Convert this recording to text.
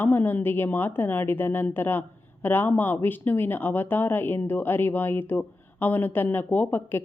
ರಾಮನೊಂದಿಗೆ ಮಾತನಾಡಿದ ನಂತರ ರಾಮ ವಿಷ್ಣುವಿನ ಅವತಾರ ಎಂದು ಅರಿವಾಯಿತು. ಅವನು ತನ್ನ ಕೋಪಕ್ಕೆ.